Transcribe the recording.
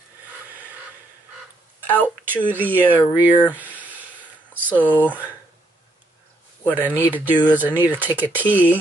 Out to the rear. So what I need to do is I need to take a T.